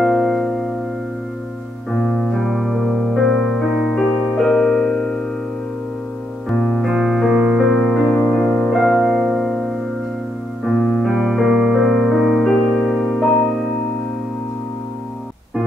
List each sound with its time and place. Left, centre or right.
0.0 s music: centre
1.9 s music: centre
4.0 s music: centre
6.5 s piano: centre
6.8 s keyboard: centre
7.3 s music: centre
7.6 s music: centre
9.0 s music: centre
11.5 s music: centre
11.8 s music: centre